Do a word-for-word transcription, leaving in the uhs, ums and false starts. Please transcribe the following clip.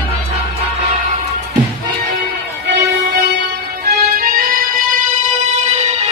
(no speech)